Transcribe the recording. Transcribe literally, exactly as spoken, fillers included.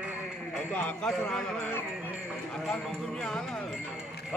अहो, तो आकाश राहणार आहे. आकाश तुम्ही आला.